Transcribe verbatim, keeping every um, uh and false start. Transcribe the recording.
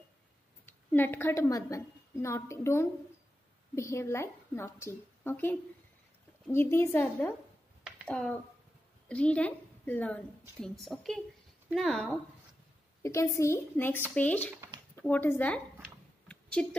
नटखट मत बन, not, don't behave like naughty. Okay, these are the uh, read and learn things. Okay, now you can see next page. What is that? Chitra.